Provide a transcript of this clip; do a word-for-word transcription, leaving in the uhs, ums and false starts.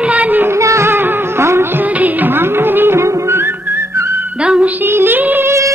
মানে না, ঔষধে মানে না, দংশিলে।